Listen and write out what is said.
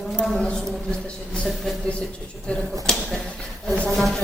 Програми на суму 365 тисяч 4 копійки за напрямком.